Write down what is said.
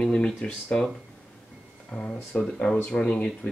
Millimeter stub. So I was running it with